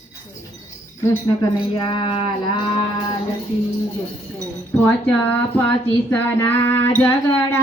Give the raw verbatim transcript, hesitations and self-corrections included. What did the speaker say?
કૃષ્ણ કનૈયા લાલ કી જય. પોચ પચીસના ઝઘડા.